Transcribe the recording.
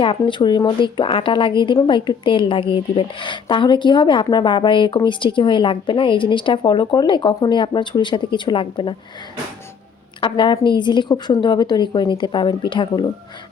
আপনি ছুরির মধ্যে একটু আটা লাগিয়ে দিবেন বা একটু তেল লাগিয়ে দিবেন, তাহলে কি হবে, আপনার বারবার এরকম স্টিকি হয়ে লাগবে না। এই জিনিসটা ফলো করলে কখনোই আপনার ছুরির সাথে কিছু লাগবে না, আপনি ইজিলি খুব সুন্দরভাবে তৈরি করে নিতে পারবেন পিঠাগুলো।